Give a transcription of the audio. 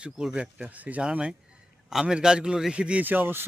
কিছু করবে একটা, সে জানা নাই। আমের গাছগুলো রেখে দিয়েছে অবশ্য।